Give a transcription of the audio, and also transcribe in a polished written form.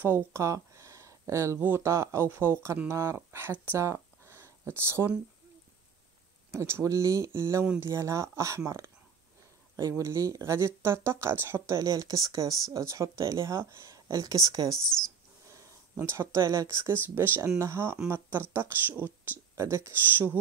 فوق البوطه او فوق النار حتى تسخن وتولي اللون ديالها أحمر. غيولي غادي تطرطق، تحطي عليها الكسكاس، تحطي عليها الكسكاس، من تحطي عليها الكسكاس باش انها ما تطرطقش هذاك الشهود.